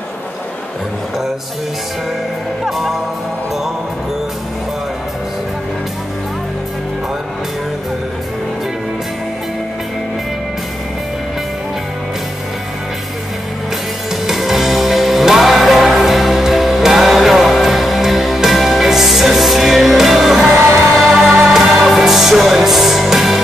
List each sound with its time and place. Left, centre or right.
14.2 s music: centre